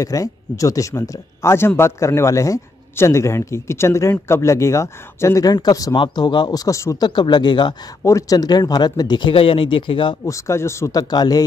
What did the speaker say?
देख रहे हैं ज्योतिष मंत्र। आज हम बात करने वाले हैं चंद्र ग्रहण की कि चंद्र ग्रहण कब लगेगा, चंद्र ग्रहण कब समाप्त होगा, उसका सूतक कब लगेगा और चंद्र ग्रहण भारत में दिखेगा या नहीं दिखेगा, उसका जो सूतक काल है।